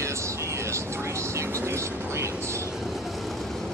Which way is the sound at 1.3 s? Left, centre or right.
Right.